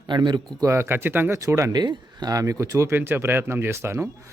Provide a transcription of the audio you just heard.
And మీరు ఖచ్చితంగా చూడండి, మీకు చూపించే ప్రయత్నం చేస్తాను.